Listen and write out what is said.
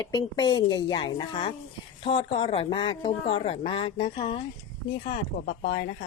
เป้งๆใหญ่ ๆ นะคะ ทอดก็อร่อยมาก ต้มก็อร่อยมากนะคะ นี่ค่ะถั่วบะปอยนะคะ